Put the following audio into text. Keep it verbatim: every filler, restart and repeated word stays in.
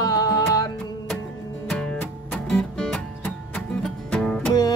าน เมื่อ